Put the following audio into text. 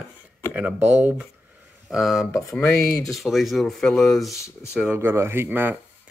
and a bulb. But for me, just for these little fellas, so I've got a heat mat.